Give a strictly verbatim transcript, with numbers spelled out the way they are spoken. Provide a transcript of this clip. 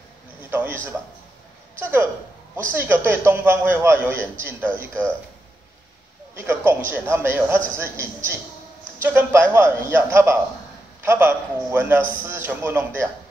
你你懂意思吧？这个不是一个对东方绘画有演进的一个一个贡献，它没有，它只是引进，就跟白话文一样，他把他把古文的诗全部弄掉。